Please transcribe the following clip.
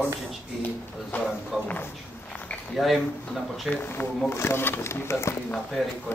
Tončić i Zoran Kovačić. Ja im na početku mogu samo čestitati na feri.